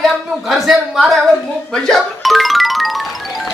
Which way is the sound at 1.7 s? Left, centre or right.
Centre.